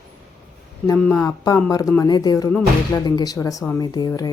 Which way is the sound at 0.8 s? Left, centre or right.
Centre.